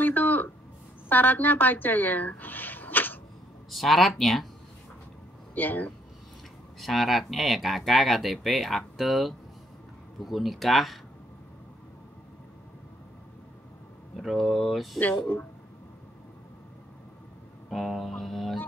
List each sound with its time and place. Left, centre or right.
0.0 s a sound: left
1.0 s speech: left
3.7 s speech: centre
5.5 s speech: left
6.8 s speech: centre
14.1 s speech: centre
15.0 s speech: left
17.6 s speech: centre